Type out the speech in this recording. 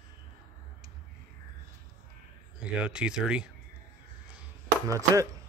There you go, T30. And that's it.